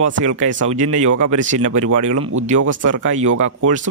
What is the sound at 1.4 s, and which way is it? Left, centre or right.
Speech, centre.